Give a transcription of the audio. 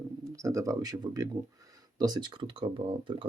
Znajdowały się w obiegu dosyć krótko, bo tylko